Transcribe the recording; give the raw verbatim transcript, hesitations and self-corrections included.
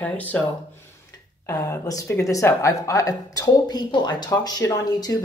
Okay, so uh, let's figure this out. I've, I've told people I talk shit on YouTube.